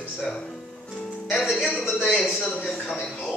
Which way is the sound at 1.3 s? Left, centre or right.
Centre.